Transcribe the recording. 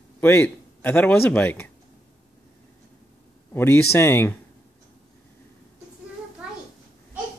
Wait, I thought it was a bike. What are you saying? It's not a bike. It's